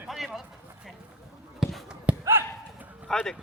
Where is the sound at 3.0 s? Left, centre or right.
Centre.